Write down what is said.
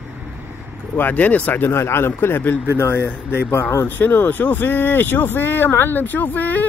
وبعدين يصعدون هاي العالم كلها بالبنايه دا يباعون شنو. شوفي شوفي يا معلم شوفي.